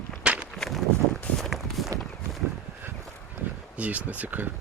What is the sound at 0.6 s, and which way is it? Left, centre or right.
Walk, centre.